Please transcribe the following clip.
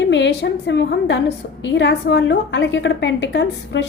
మేషం, సింహం, ధనుసు ఈ రాశి వాళ్ళు. అలాగే ఇక్కడ పెంటికల్స్,